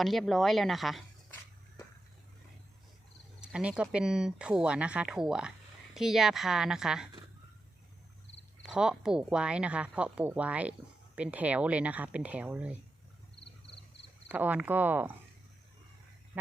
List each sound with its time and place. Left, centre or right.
0.0 s speech: centre
3.4 s speech: centre
8.7 s speech: centre
14.3 s speech: centre